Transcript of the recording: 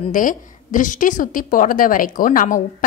திருஷ்டி சுற்றி போகிறது வரைக்கும் நாம் உப்பை